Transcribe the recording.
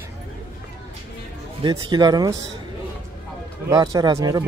Детский larimiz barcha razmeri.